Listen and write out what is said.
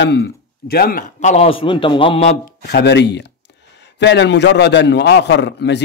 جمع، خلاص وانت مغمض خبرية. فعلا مجردا وآخر.